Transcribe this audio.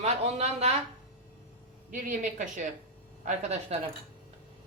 Var. Ondan da bir yemek kaşığı arkadaşlarım.